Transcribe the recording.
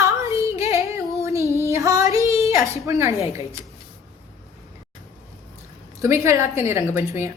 घेऊनी हरी, अशी पण गाणी ऐकायची. तुम्ही खेळलात की नाही रंगपंचमी?